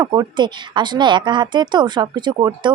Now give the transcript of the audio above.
করতে। আসলে একা হাতে তো সব কিছু করতেও।